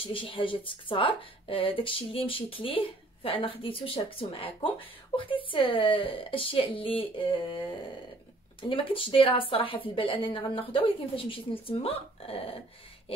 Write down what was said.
نشري شي حاجات كثار. داكشي اللي مشيت ليه فأنا خديته شاركته معكم، وخديت أشياء اللي ما كنتش دايرها الصراحة في البال انني غناخذها، ولكن فاش مشيت لتما.